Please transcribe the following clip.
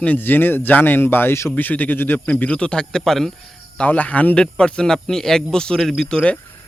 আপনি জেনে জানেন বা এইসব বিষয় থেকে যদি আপনি বিরত থাকতে পারেন, তাহলে 100% আপনি এক বছরের ভিতরে।